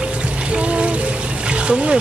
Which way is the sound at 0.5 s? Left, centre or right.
Right.